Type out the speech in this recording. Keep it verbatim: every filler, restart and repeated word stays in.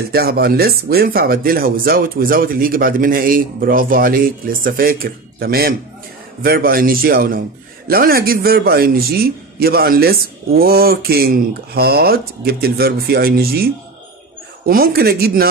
بدلتها ب unless، وينفع ابدلها without. Without اللي يجي بعد منها إيه؟ برافو عليك، لسه فاكر، تمام. Verb ing أو noun. لو أنا هجيب verb ing يبقى unless working hard، جبت ال verb فيه ing، وممكن أجيب noun.